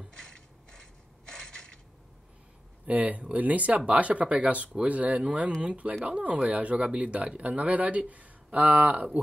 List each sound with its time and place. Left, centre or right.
0.1 s mechanisms: centre
2.9 s speech: right